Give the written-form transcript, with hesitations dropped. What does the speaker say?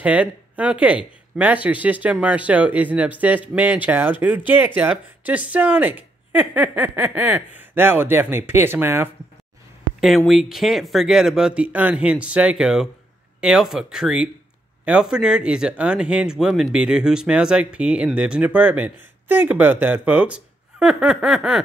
Head? Okay, Master System Marceau is an obsessed man-child who jacks off to Sonic. That will definitely piss him off. And we can't forget about the unhinged psycho, Alpha Creep. Alpha Nerd is an unhinged woman beater who smells like pee and lives in an apartment. Think about that, folks.